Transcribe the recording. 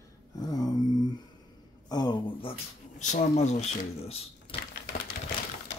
Oh, that's so I might as well show you this.